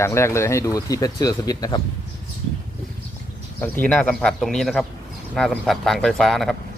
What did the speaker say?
อย่างแรกเลยให้ดูที่ pressure switch นะครับ บางทีหน้าสัมผัสตรงนี้นะครับ หน้าสัมผัสทางไฟฟ้านะครับ